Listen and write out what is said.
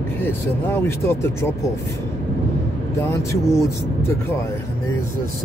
Okay, so now we start the drop off down towards Tokai, and there's this